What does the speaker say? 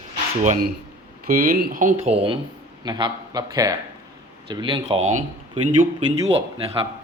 ส่วนพื้นห้องโถงนะครับ รับแขก จะเป็นเรื่องของพื้นยุบพื้นยวบนะครับ